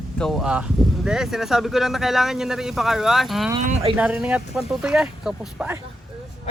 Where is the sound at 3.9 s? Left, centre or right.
Centre.